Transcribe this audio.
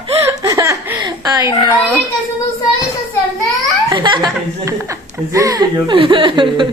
Ay, no. Ay, ¿acaso no sabes hacer nada? Es que yo creo que...